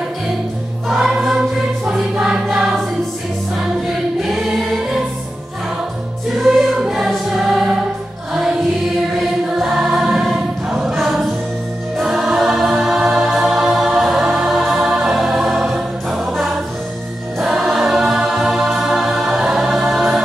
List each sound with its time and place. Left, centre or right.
0.8 s choir: centre
6.8 s choir: centre
7.4 s music: centre
9.6 s choir: centre
17.4 s music: centre